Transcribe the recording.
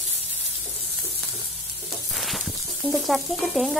இந்த சட்னிக்கு தேங்காய்